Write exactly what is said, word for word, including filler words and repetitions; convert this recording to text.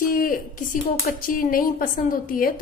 किसी को कच्ची नहीं पसंद होती है।